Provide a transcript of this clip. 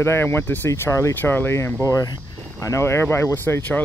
Today I went to see Charlie Charlie, and boy, I know everybody would say Charlie.